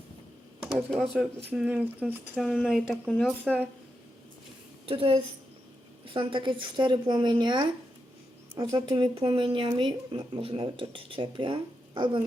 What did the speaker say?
Ja chyba sobie zmieniłem w tą stronę, no i tak uniosę. Tutaj są takie cztery płomienie. A za tymi płomieniami, no może nawet to przyczepię, albo nie.